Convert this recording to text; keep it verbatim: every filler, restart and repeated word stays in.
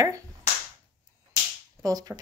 Both